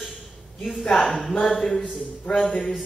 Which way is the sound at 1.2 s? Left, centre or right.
Centre.